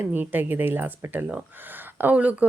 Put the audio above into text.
ನೀಟಾಗಿದೆ ಇಲ್ಲಿ ಹಾಸ್ಪಿಟಲ್ಲು. ಅವಳು.